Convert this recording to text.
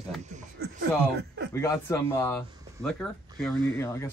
So we got some liquor. If you ever need, you know, I guess.